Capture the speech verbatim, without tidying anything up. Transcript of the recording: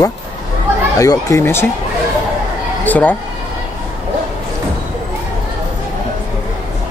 أيوه okay ماشي، بسرعة.